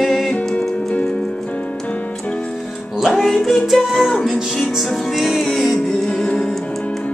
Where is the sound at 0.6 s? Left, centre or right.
Left.